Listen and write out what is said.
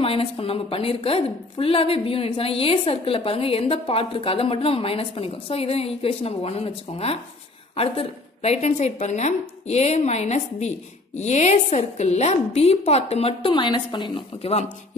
Minus பண்ண நம்ம பண்ணிருக்க இது ஃபுல்லாவே பி யூனியன். ஆனால் ஏ சர்க்கிளில் பாருங்க எந்த பார்ட் இருக்கு அதை மட்டும் நம்ம மைனஸ் பண்ணிக்கோ. ஸோ இது ஈக்குவேஷன் நம்ம 1ன்னு வச்சுக்கோங்க. அடுத்து right hand side பாருங்க, ஏ minus B, A சர்க்கிள்ல be part மட்டும் மைனஸ் பண்ணிடணும். ஓகேவா?